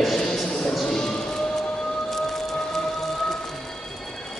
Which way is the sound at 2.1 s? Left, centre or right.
Centre.